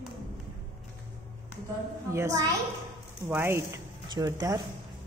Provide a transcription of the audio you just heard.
Yes. White. જોરદાર.